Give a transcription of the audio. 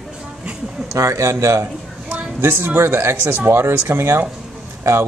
All right, and this is where the excess water is coming out.